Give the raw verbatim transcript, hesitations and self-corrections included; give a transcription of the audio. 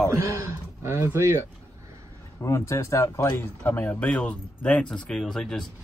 That's it. We're gonna test out Clay's, I mean, uh, Bill's dancing skills. He just